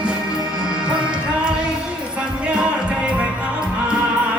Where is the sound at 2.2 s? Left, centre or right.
Centre.